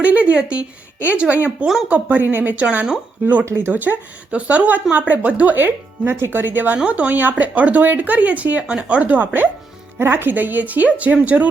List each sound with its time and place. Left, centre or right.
0.0 s a sound: right
0.9 s speech: right
3.4 s speech: right
3.7 s speech: right
6.7 s speech: right